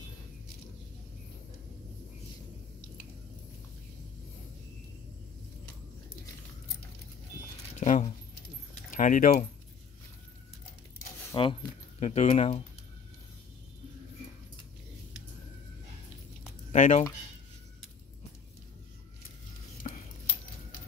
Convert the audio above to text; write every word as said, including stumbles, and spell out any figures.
Sao? Thái đi đâu? Ờ, từ từ nào. Tay đâu?